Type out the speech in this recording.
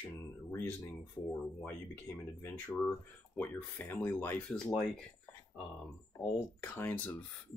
Reasoning for why you became an adventurer, what your family life is like, all kinds of